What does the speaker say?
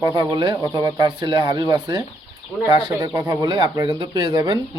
কথা বলে, অথবা তার ছেলে হাবিব আছে, তার সাথে কথা বলে আপনারা কিন্তু পেয়ে যাবেন।